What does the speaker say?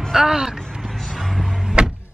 Ugh.